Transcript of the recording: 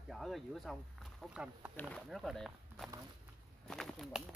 Chở ra giữa sông hốt xanh cho nên cảnh rất là đẹp. Xung quanh.